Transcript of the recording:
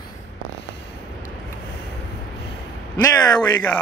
There we go.